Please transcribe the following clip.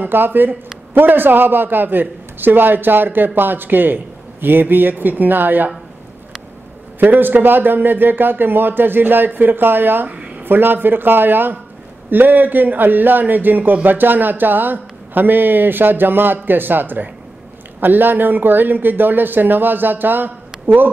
काफिर, पूरे सहाबा काफिर, सिवाय चार के पाँच के। ये भी एक फितना आया। फिर उसके बाद हमने देखा कि मुअतज़िला एक फ़िरका आया, फलां फ़िरका आया, लेकिन अल्लाह ने जिनको बचाना चाहा हमेशा जमात के साथ रहे। अल्लाह ने उनको इल्म की दौलत से नवाजा था वो।